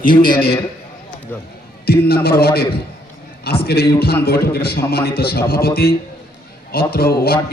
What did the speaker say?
ইউনিয়নের 3 নম্বর ওয়ার্ডের আজকের এই উঠান বৈঠকের সম্মানিত সভাপতি, অত্র ওয়ার্ড।